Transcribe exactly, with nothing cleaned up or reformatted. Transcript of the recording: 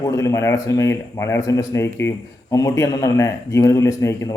കൂടുതൽ മലയാള സിനിമയിൽ മലയാള സിനിമയെ സ്നേഹിക്കുകയും മമ്മൂട്ടി എന്ന നടനെ ജീവനതുല്യം സ്നേഹിക്കുന്ന.